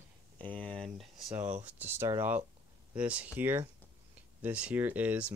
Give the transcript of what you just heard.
And so to start out, this here is